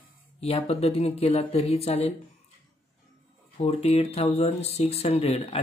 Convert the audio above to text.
या पद्धतीने केला तरीही चालेल. 48,600.